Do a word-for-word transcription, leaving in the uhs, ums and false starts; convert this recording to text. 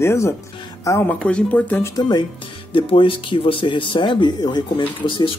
Beleza? Ah, uma coisa importante também. Depois que você recebe, eu recomendo que você